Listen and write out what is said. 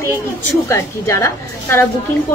ইচ্ছুক আর কি যারা, তারা বুকিং।